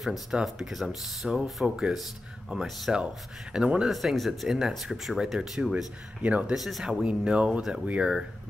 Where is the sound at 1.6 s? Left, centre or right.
Centre.